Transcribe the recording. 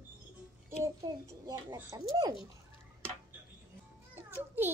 Y este Diana también.